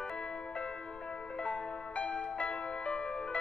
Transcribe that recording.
(no speech)